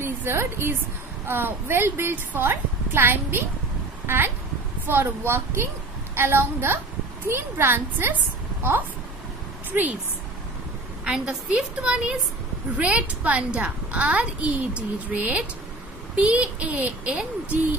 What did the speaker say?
Lizard is well built for climbing and for walking along the thin branches of trees. And the fifth one is red panda. R-E-D, red, P-A-N-D-A.